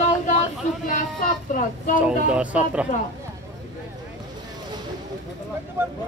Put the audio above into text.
14 Shukla 17। 14-17।